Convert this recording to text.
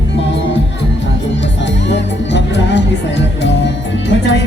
มองผ่านอุปสรรคพบความรักที่ใส่รับรองหัวใจ